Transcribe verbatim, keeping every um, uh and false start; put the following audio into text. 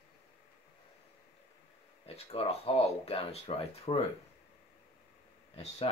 It's got a hole going straight through, as such.